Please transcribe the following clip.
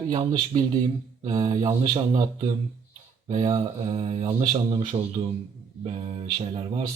Yanlış bildiğim, yanlış anlattığım veya yanlış anlamış olduğum şeyler varsa.